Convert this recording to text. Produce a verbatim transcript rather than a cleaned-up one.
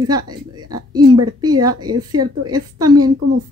Invertida, es cierto, es también como.